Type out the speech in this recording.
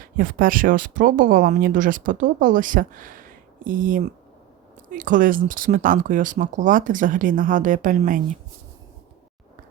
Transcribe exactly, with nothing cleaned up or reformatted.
Я вперше його спробувала, мені дуже сподобалося. І коли з сметанкою смакувати, взагалі нагадує пельмені.